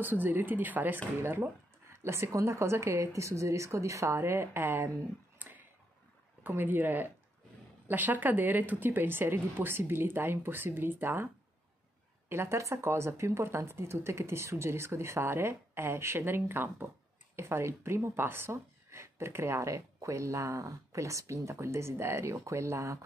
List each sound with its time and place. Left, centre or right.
0.0 s a woman's voice: right
6.4 s a woman's voice: right
12.3 s a woman's voice: right